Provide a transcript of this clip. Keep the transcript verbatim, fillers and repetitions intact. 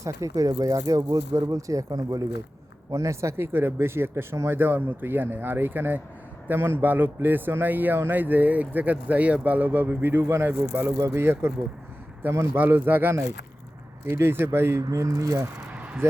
চাকরি করে ভাই, আগেও বহুতবার বলছি, এখনও বলি ভাই, অন্যের চাকরি করে বেশি একটা সময় দেওয়ার মতো ইয়া নেই। আর এইখানে তেমন ভালো প্লেসও নাই, ইয়াও নাই যে এক জায়গায় যাইয়া ভালোভাবে ভিডিও বানাইবো, ভালোভাবে ইয়া করবো, তেমন ভালো জায়গা নাই। এইটাই হচ্ছে ভাই মেন ইয়া। যে।